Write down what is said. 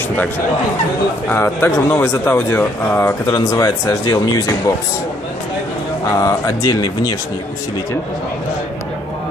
Так же. Также в новой Z-Audio, которая называется HDL Music Box, отдельный внешний усилитель.